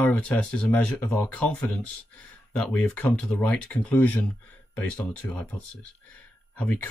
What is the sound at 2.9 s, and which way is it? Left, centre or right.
Speech, left.